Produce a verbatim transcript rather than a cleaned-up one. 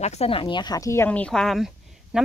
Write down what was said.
ลักษณะนี้ค่ะที่ยังมีความน้ำ